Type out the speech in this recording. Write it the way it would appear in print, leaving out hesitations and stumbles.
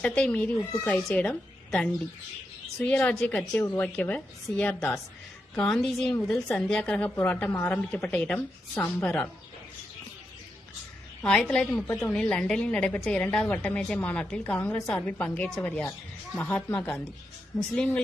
சட்டத்தை மீறி உப்பு காய்ச்சிய இடம் தண்டி. சுயராஜ்ய கட்சியை உருவாக்கியவர் CR Das. காந்திஜியின் முதல் சத்தியாகிரக போராட்டம் ஆரம்பிக்கப்பட்ட இடம் சம்பரான். 1931 லண்டனில் நடைபெற்ற இரண்டாவது வட்டமேஜை மாநாட்டில் காங்கிரஸ் சார்பில் பங்கேற்றவர் யார்? மகாத்மா காந்தி. முஸ்லிம்களின்